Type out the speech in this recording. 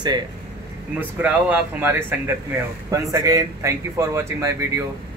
से मुस्कुराओ, आप हमारे संगत में हो। Once again thank you for watching my video.